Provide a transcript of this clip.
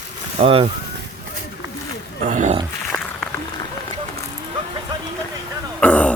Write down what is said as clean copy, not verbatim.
아유.